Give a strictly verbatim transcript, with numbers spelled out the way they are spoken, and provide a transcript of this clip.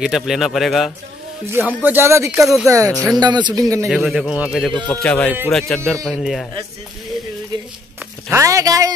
Getup लेना पड़ेगा। क्योंकि हमको ज्यादा दिक्कत होता है ठंडा में शूटिंग करने के लिए। देखो देखो वहाँ पे देखो पक्चा भाई पूरा चद्दर पहन लिया है। Hi guys.